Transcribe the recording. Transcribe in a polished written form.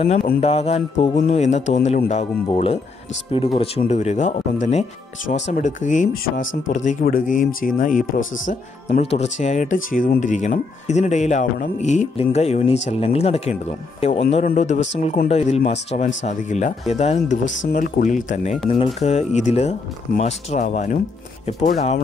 ഉണ്ടാകാൻ പോകുന്നു എന്ന തോന്നലുണ്ടാകുമ്പോൾ സ്പീഡ് കുറച്ചുകൊണ്ട് വരിക. ഒപ്പം തന്നെ ശ്വാസമെടുക്കുകയും ശ്വാസം പുറത്തേക്ക് വിടുകയും ചെയ്യുന്ന ഈ പ്രോസസ്സ് നമ്മൾ തുടർച്ചയായിട്ട് ചെയ്തുകൊണ്ടിരിക്കണം. ഇതിനിടയിലാവണം ഈ ലിംഗ യോനി ചലനങ്ങൾ നടക്കേണ്ടതും. ഒന്നോ രണ്ടോ ദിവസങ്ങൾ കൊണ്ട് ഇതിൽ മാസ്റ്ററാവാൻ സാധിക്കില്ല. ഏതാനും ദിവസങ്ങൾക്കുള്ളിൽ തന്നെ നിങ്ങൾക്ക് ഇതിൽ മാസ്റ്ററാവാനും എപ്പോഴാവണം.